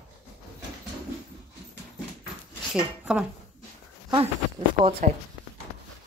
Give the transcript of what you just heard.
Okay, come on. Come on, let's go outside.